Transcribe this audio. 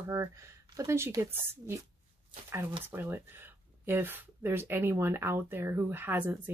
Her, but then she gets, I don't want to spoil it. If there's anyone out there who hasn't seen